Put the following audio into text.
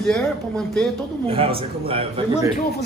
Mulher pra manter todo mundo. Ah, você como é, vai Falei, mano, o que eu vou fazer?